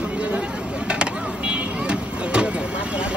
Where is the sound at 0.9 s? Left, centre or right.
Right.